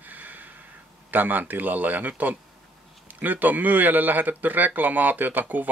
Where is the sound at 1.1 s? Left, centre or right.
Right.